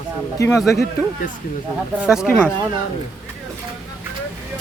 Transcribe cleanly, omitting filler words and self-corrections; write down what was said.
কি মাছ দেখি একটু? কাসকি মাছ।